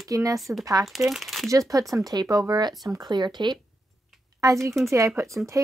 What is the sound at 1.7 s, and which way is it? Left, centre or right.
Speech, right.